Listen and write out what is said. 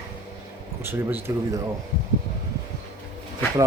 Kurczę, nie będzie tego widać. O.